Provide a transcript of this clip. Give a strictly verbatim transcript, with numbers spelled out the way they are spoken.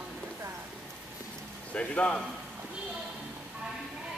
Stand your dog.